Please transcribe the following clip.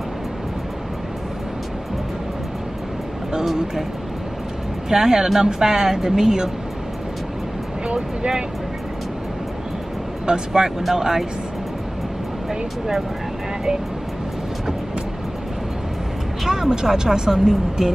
Oh, okay. Can I have the number 5, the meal? And what's the drink? A Sprite with no ice. Okay, you can grab around 980. How I'ma try to try something new, Daddy?